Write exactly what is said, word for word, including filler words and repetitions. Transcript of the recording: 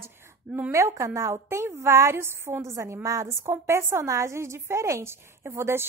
No meu canal tem vários fundos animados com personagens diferentes. Eu vou deixar